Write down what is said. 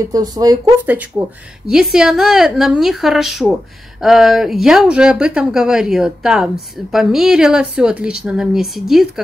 Эту свою кофточку, если она на мне хорошо. Я уже об этом говорила. Там померила, все отлично на мне сидит.